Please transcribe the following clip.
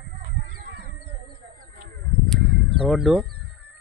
Road.